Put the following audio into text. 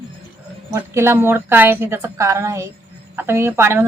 मटकीला मोड काय येत नाही त्याचं कारण आहे. आता मी पाण्यामध्ये.